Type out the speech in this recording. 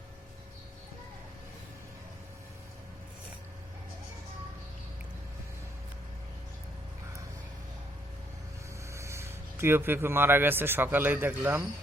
প্রিয় পিকু মারা গেছে, সকালেই দেখলাম।